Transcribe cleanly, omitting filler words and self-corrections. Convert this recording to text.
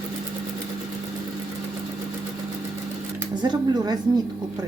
Зроблю розмітку.